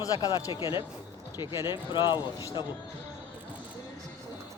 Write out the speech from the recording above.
Kadar çekelim. Çekelim. Bravo. İşte bu.